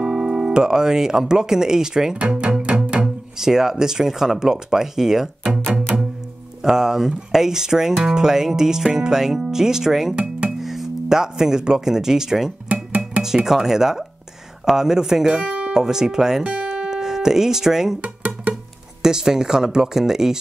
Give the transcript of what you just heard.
But only, I'm blocking the E string. See that? This string's kind of blocked by here. A string playing, D string playing, G string. That finger's blocking the G string, so you can't hear that. Middle finger, obviously playing. The E string, this finger kind of blocking the E.